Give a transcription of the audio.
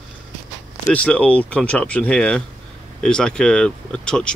This little contraption here is like a touch